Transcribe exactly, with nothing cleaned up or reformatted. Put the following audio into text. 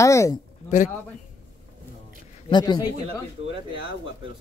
A ver, pero... No, no es la pintura es de agua, pero...